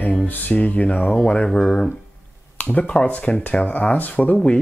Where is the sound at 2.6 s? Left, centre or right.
Left.